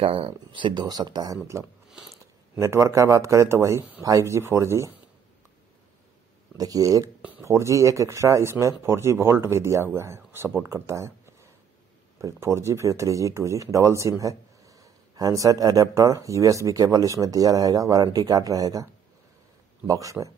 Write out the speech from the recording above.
का सिद्ध हो सकता है। मतलब नेटवर्क का बात करें तो वही 5G 4G, देखिए एक 4G एक एक्स्ट्रा इसमें 4G volt भी दिया हुआ है, सपोर्ट करता है। फिर 4G, फिर 3G 2G, double SIM है। Handset adapter, USB cable इसमें दिया रहेगा, वारंटी कार्ड रहेगा बॉक्स में।